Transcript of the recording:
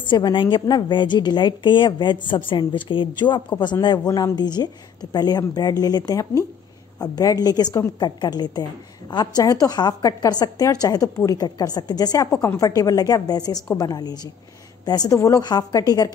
इससे बनाएंगे अपना वेजी डिलाइट का या वेज सब सैंडविच का, ये जो आपको पसंद आए वो नाम दीजिए। तो पहले हम ब्रेड ले लेते हैं अपनी, और ब्रेड लेके इसको हम कट कर लेते हैं। आप चाहे तो हाफ कट कर सकते हैं और चाहे तो पूरी कट कर सकते हैं, जैसे आपको कंफर्टेबल लगे आप वैसे इसको बना लीजिए। वैसे तो वो लोग हाफ कट ही करके।